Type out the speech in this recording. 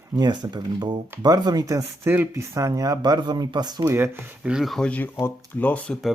Nie jestem pewien, bo bardzo mi ten styl pisania, bardzo mi pasuje, jeżeli chodzi o losy.